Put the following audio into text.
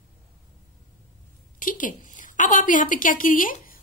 ठीक है, अब आप यहाँ पे क्या करिए,